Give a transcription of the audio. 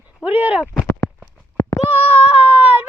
Vuruyorum. Gol!